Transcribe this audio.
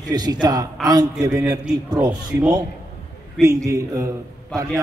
Necessità anche venerdì prossimo, quindi parliamo.